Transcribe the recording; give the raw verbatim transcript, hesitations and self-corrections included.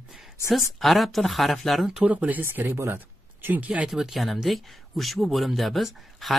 Siz arab tili harflarini to'liq bilishingiz kerak bo'ladi. Chunki aytib o'tganimdek, ushbu bo'limda biz.